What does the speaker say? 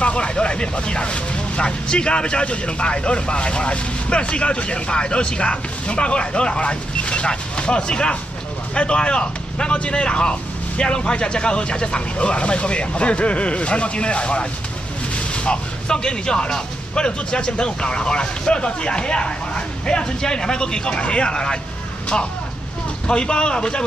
块来倒来，免大姊来，来四卡欲食就是200来，倒200来，来，欲四卡就是200来，倒四卡，200块来倒来，来，来，好四卡，哎大哦，咱讲真的啦吼，遐拢歹食，食较好食，才送你好啊，咱莫阁买啊，好无？咱讲真的来，来，好，送给你就好了。可能煮一只清汤有够啦，好来，好大姊啊，虾仔来，来，虾仔剩这尔，莫阁加讲啊，虾仔来来，好，好鱼包啊，无这。